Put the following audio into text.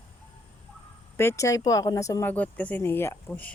Pechay po, ako na sumagot kasi niya po siya.